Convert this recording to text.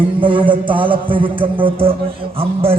തിന്മയുടെ താളപ്പെരുക്കം മൂത്ത്.